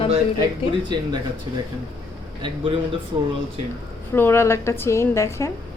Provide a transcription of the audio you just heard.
আমরা এক ভরি চেইন দেখাচ্ছি, দেখেন এক ভরির মধ্যে floral chain. Floral একটা চেইন দেখেন।